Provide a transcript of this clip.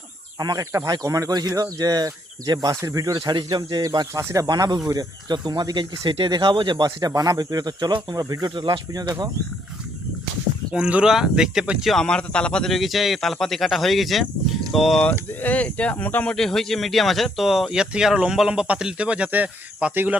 আমাকে একটা ভাই কমেন্ট করেছিল যে যে বাসের ভিডিওটা ছাড়িয়েছিলাম যে বাঁশিটা বানাবো করে, তো তোমাদেরকে আজকে সেটাই দেখাবো যে বাঁশিটা বানাবে করে। তো চলো তোমরা ভিডিওটা লাস্ট পর্যন্ত দেখো। বন্ধুরা দেখতে পাচ্ছ আমার হাতে তালপাতি রয়ে গেছে, এই তালপাতি কাটা হয়ে গেছে। তো এটা মোটামুটি হয়েছে, মিডিয়াম আছে। তো ইয়ার থেকে আরও লম্বা লম্বা পাতি নিতে হবে যাতে পাতিগুলো।